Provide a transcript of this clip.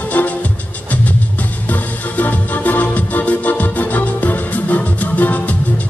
(no speech)